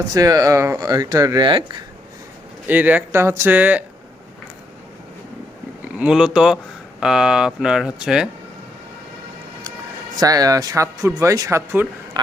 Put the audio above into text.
হচ্ছে একটা র্যাক। এই র্যাকটা হচ্ছে মূলত আপনার হচ্ছে 7 foot by 7 foot.